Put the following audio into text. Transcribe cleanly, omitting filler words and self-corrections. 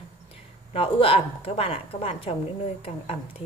Nó ưa ẩm các bạn ạ. Các bạn trồng những nơi càng ẩm thì.